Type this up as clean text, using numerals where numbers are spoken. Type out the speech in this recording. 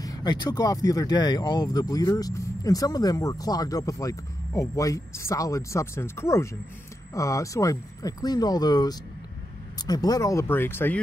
I took off the other day all of the bleeders, and some of them were clogged up with like a white solid substance, corrosion. So I cleaned all those. I bled all the brakes. I